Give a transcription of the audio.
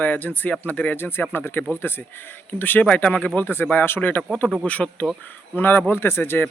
Agency আপনাদের agency আপনাদেরকে বলতেছে। কিন্তু সে ভাইটা আমাকে বলতেছে, ভাই আসলে এটা কতটুকু সত্য? ওনারা বলতেছে যে